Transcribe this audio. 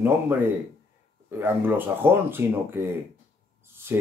Nombre anglosajón, sino que se